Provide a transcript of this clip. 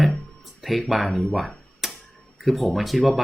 Take bar นี้ว่ะ คือผมมาคิดว่า